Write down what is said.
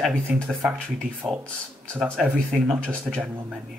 Everything to the factory defaults. So that's everything, not just the general menu.